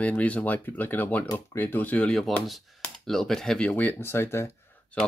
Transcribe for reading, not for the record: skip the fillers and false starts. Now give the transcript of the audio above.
Main reason why people are going to want to upgrade those earlier ones, a little bit heavier weight inside there. So